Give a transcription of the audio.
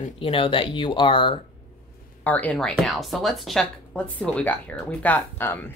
you know, that you are in right now. So let's check, let's see what we got here. We've got,